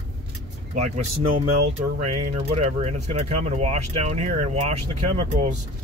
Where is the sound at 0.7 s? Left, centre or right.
Right.